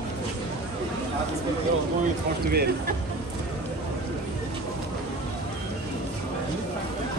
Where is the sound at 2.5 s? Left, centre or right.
Right.